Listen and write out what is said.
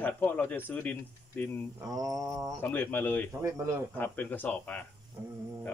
เพราะเราจะซื้อดิน อ๋อ สำเร็จมาเลย สำเร็จมาเลย ครับเป็นกระสอบมา อืม